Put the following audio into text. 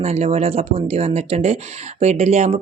നല്ലപോലെ അതാ പൊന്തി വന്നിട്ടുണ്ട്. അപ്പോൾ ഇഡ്ഡലി ആകുമ്പോൾ.